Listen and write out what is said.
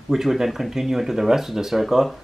which would then continue into the rest of the circle.